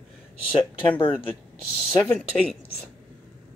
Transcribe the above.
September the 17th.